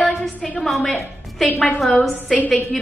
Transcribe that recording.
I just take a moment, thank my clothes, say thank you.